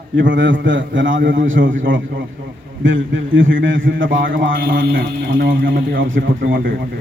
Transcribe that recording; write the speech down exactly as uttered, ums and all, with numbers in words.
ഈ പ്രദേശത്തെ ജനാധിപത്യ വിശ്വാസികളും ഇതിൽ ഈ സിഗ്നേച്ചറിന്റെ ഭാഗമാകണമെന്ന് മണ്ഡലം കമ്മിറ്റി ആവശ്യപ്പെട്ടുകൊണ്ട്.